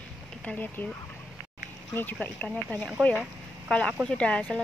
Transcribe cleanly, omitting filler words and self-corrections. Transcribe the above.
Kita lihat yuk. Ini juga ikannya banyak kok ya. Kalau aku sudah selesai.